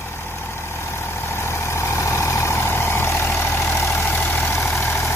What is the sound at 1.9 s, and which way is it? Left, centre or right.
Vehicle, left.